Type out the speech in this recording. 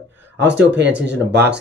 I'm still paying attention to boxing.